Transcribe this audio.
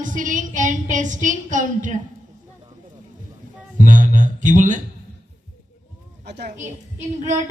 Counseling and testing counter. না না, কি বললে? In.